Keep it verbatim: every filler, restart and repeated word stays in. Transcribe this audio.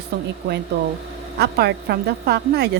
Gustong ikwento apart from the fact na I just